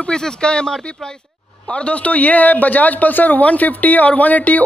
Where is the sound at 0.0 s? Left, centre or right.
Left.